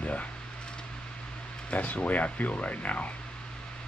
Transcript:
That's the way I feel right now.